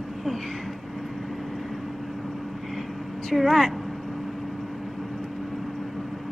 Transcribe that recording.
Yeah. Too right.